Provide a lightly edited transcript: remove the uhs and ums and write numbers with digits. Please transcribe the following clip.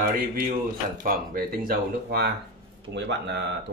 Review sản phẩm về tinh dầu nước hoa cùng với bạn.